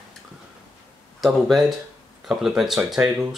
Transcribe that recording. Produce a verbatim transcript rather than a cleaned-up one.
Double bed, couple of bedside tables.